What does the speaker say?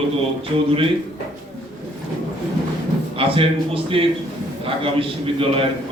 চৌধুরী আছেন উপস্থিত, ঢাকা বিশ্ববিদ্যালয়ের।